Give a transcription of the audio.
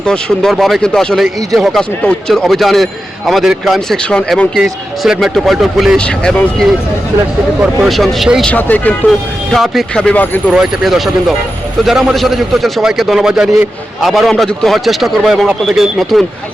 তো সুন্দরভাবে কিন্তু আসলে এই যে হকার্স মুক্ত উচ্ছেদ অভিযানে আমাদের ক্রাইম সেকশন এবং কি সিলেট মেট্রোপলিটন পুলিশ এবং কি সিলেট সিটি কর্পোরেশন, সেই সাথে কিন্তু ট্রাফিক বিভাগ কিন্তু রয়েছে। প্রিয় দর্শকবৃন্দ, তো যারা আমাদের সাথে যুক্ত হচ্ছেন সবাইকে ধন্যবাদ জানিয়ে আবারও আমরা যুক্ত হওয়ার চেষ্টা করবো এবং আপনাদেরকে নতুন।